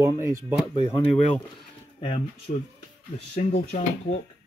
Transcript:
Warranty, it's backed by Honeywell. So the single channel clock.